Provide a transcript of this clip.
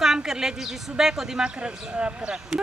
काम कर ले जीजी, सुबह को दिमाग खराब करा।